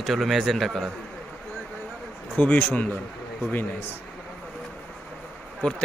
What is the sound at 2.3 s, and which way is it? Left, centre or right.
Speech, left.